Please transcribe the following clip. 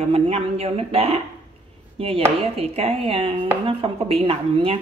Mình ngâm vô nước đá. Như vậy thì cái nó không có bị nồng nha.